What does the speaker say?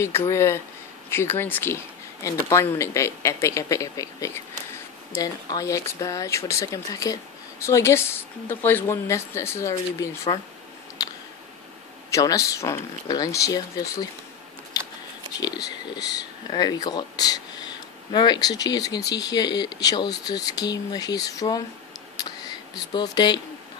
Chygrynskiy and the Bayern Munich bag. Epic, epic, epic, epic. Then IX badge for the second packet. So I guess the players won't necessarily be in front. Jonas from Valencia, obviously. Jesus. Alright, we got Marek Suchy. As you can see here, it shows the scheme where he's from, his birth date.